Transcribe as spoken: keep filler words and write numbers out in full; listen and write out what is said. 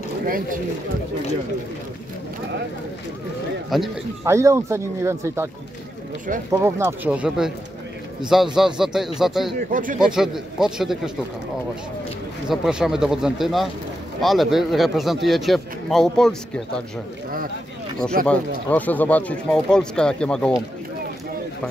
Kręci. A, nie, a ile on ceni mniej więcej tak? Proszę? Porównawczo, żeby za, za, za te, za te, po trzy, po trzy dychy sztuka. O właśnie. Zapraszamy do Bodzentyna, ale wy reprezentujecie Małopolskie, także Tak. proszę, proszę zobaczyć Małopolska, jakie ma gołąbki.